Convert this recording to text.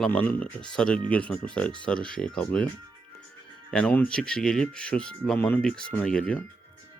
Lambanın sarı görüyorsunuz, sarı şey kabloyu. Yani onun çıkışı gelip şu lambanın bir kısmına geliyor.